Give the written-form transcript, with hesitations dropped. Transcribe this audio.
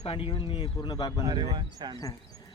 पाणी घेऊन मी पूर्ण बाग बनवलेली अरे वा, आहे. छान.